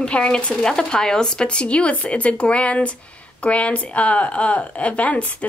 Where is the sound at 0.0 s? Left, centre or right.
Centre.